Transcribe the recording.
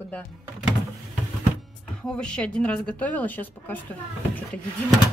Да. Овощи один раз готовила, сейчас пока что что-то едим.